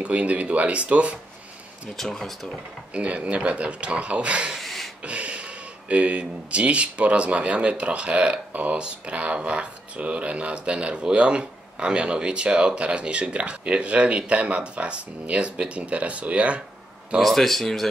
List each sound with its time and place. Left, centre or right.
0.0 s speech: right
2.0 s speech: centre
2.9 s speech: right
4.6 s a sound: centre
5.0 s speech: right
17.2 s speech: centre